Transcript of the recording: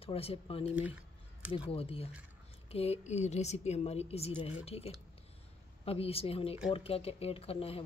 थोड़ा सा पानी में भिगो दिया कि रेसिपी हमारी इजी रहे, ठीक है। अभी इसमें हमने और क्या क्या ऐड करना है।